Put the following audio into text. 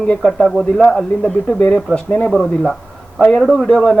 ನಿಮಗೆ ಕಟ್ಟಾಗೋದಿಲ್ಲ, ಅಲ್ಲಿಂದ ಬಿಟ್ಟು ಬೇರೆ ಪ್ರಶ್ನೆನೇ ಬರೋದಿಲ್ಲ. ಆ ಎರಡು ವಿಡಿಯೋಗಳನ್ನು.